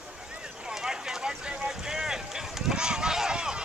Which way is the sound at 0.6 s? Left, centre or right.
Centre.